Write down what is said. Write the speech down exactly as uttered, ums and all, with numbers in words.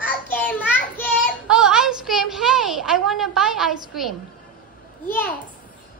Okay, Mom. Oh, ice cream. Hey, I want to buy ice cream. Yes.